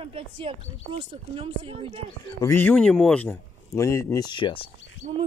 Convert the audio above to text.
5 сек, просто окунемся и выйдем. В июне можно, но не сейчас. Ну, мы